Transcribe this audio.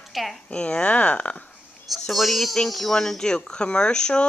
Yeah. So what do you think you want to do? Commercial?